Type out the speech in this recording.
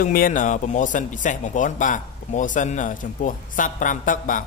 មាន promotion ពិសេសបងប្អូនបាទ promotion ចំពោះសត្វ5ទឹកបាទ។